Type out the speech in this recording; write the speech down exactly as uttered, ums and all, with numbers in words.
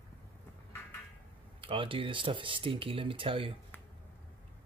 Oh, dude, this stuff is stinky, let me tell you.